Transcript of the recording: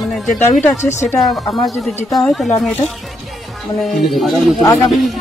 মানে যে দাবিটা আছে সেটা আমার যদি জেতা হয় তাহলে আমি এটা মানে আগামী।